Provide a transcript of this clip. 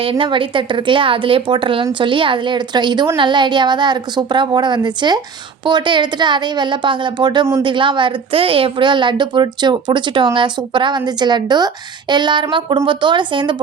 எண்ணெய் வடித்தட்டு இருக்குல்ல, அதிலே போட்டுடலான்னு சொல்லி அதிலே எடுத்துட்டோம். இதுவும் நல்ல ஐடியாவாக தான் இருக்குது. சூப்பராக போட வந்துச்சு. போட்டு எடுத்துகிட்டு அதையும் வெள்ளைப்பாகில் போட்டு முந்திரிலாம் வறுத்து எப்படியோ லட்டு பிடிச்சிட்டோங்க. சூப்பராக வந்துச்சு லட்டு. எல்லாருமா குடும்பத்தோடு சேர்ந்து.